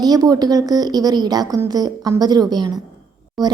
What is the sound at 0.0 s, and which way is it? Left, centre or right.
A woman's voice, centre.